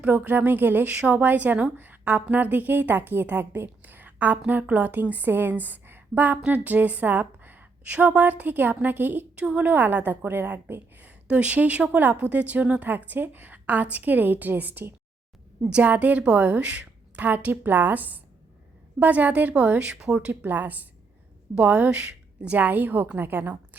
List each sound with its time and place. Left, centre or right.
0.0 s a woman's voice: right
20.4 s a woman's voice: right